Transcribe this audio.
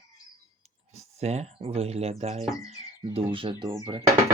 Все виглядає дуже добре.